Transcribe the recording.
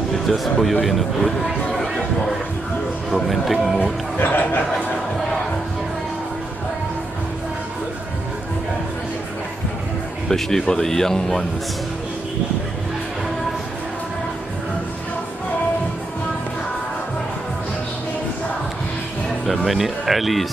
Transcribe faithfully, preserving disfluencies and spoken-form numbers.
It just put you in a good romantic mood. Especially for the young ones. There are many alleys.